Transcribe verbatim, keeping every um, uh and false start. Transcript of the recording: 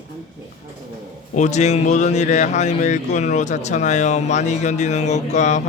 않게 하고 오직 모든 일에 하나님의 일꾼으로 자찬하여 많이 견디는 것과.